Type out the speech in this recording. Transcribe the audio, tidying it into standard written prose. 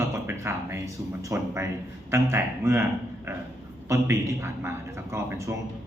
ปรากฏเป็นข่าวในสื่อมวลชนไปตั้งแต่เมื่อ ต้นปีที่ผ่านมานะครับ ก็เป็นช่วง